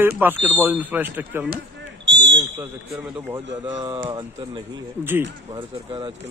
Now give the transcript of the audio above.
Basketball infrastructure में? देखिए, infrastructure में तो बहुत ज़्यादा अंतर नहीं है। जी। भारत सरकार आजकल।